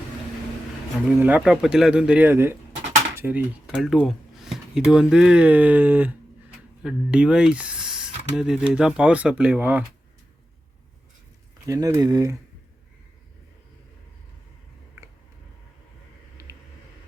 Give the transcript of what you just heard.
நம்மளுக்கு இந்த லேப்டாப் பற்றிலாம் எதுவும் தெரியாது. சரி கழட்டுவோம். இது வந்து டிவைஸ் என்னது இது? இதுதான் பவர் சப்ளைவா? என்னது இது?